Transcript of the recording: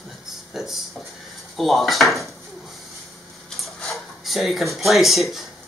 That's a lot. So you can place it.